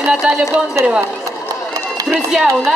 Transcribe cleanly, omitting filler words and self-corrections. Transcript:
Наталья Бондарева. Друзья, у нас